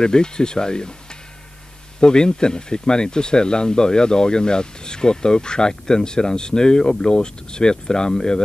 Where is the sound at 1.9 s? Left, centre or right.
Centre.